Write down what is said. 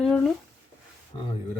ഉള്ളൂ. ആ.